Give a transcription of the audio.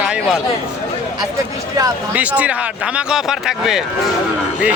শাহিওয়াল। বৃষ্টির হাট, ধামাকা অফার থাকবে।